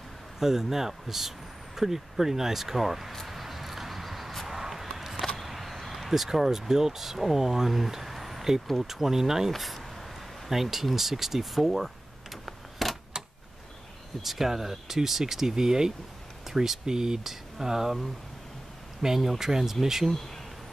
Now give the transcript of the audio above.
Other than that, it was pretty nice car. This car was built on April 29th, 1964. It's got a 260 V8, 3-speed manual transmission.